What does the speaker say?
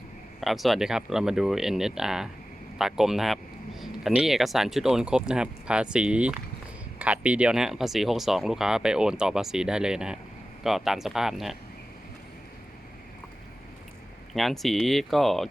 ครับสวัสดีครับ เรามาดู NSR ตากลมนะครับ คันนี้เอกสารชุดโอนครบนะครับ ภาษี ขาดปีเดียวนะฮะภาษี 62 ลูกค้าไปโอนต่อภาษีได้เลยนะฮะก็ตามสภาพนะฮะ งานสีก็